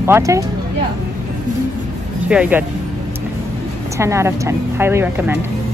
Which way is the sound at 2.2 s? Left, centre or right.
Centre.